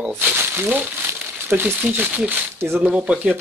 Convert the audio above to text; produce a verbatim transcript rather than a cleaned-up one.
Ну, статистически из одного пакета.